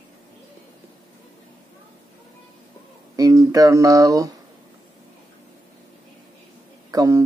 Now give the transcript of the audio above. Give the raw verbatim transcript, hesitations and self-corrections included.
Internal.